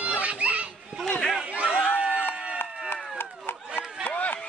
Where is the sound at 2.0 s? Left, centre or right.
Right.